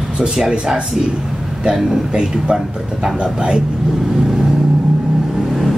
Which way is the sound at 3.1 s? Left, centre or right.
Right.